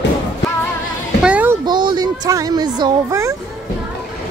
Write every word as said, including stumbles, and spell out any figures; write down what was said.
Well, bowling time is over.